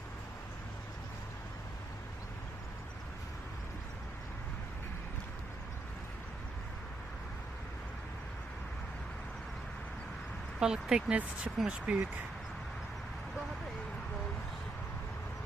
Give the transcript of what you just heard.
Balık teknesi çıkmış büyük. Daha da ev gibi olmuş.